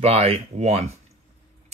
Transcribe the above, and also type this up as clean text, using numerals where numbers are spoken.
by 1.